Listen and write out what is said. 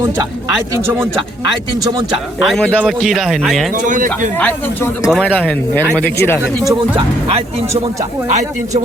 50, আয় 350, আয় 350। এর মধ্যে আবার কি রাখেন মিয়া? কমায় রাখেন, এর মধ্যে কি রাখেন? 350, আয় 350, আয় 300।